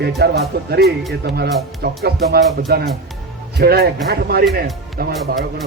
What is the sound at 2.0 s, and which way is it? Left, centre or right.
Music, right.